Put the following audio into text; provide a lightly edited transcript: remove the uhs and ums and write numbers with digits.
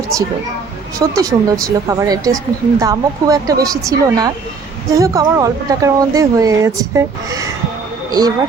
ছিল, সত্যি সুন্দর ছিল খাবারের টেস্ট, দামও খুব একটা বেশি ছিল না। যাই হোক, আমার অল্প টাকার মধ্যেই হয়ে গেছে। এবার।